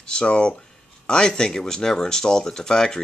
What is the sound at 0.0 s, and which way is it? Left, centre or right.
Speech, centre.